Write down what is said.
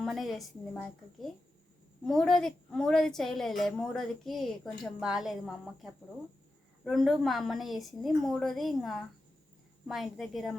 అమ్మనే చేసింది మా అక్కకి. మూడోది చేయలేదులే, మూడోదికి కొంచెం బాగాలేదు మా అమ్మకి అప్పుడు. రెండు మా అమ్మనే చేసింది. మూడోది ఇంకా మా ఇంటి దగ్గర.